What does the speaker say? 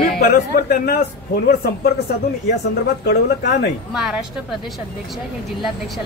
परस्पर त्यांना फोनवर संपर्क साधून या संदर्भात कळवलं का नाही? महाराष्ट्र प्रदेश अध्यक्ष हे जिल्हाध्यक्षाला.